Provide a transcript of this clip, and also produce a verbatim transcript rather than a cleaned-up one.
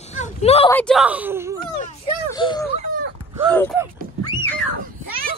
No, I don't.